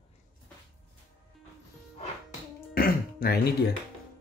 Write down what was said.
Nah, ini dia.